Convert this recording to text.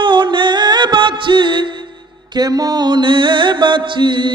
বাঁচি, কেমনে বাঁচি।